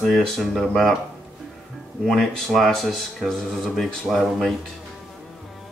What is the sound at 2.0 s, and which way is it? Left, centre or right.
Speech, centre.